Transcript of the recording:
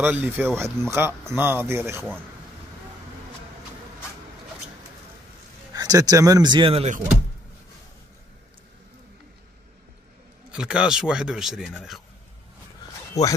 اللي فيها واحد النقاء ناضي الاخوان، حتى الثمن مزيان الاخوان. الكاش 21 الاخوان.